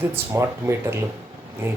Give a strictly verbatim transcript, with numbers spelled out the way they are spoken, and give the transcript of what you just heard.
విద్యుత్ స్మార్ట్ మీటర్లని.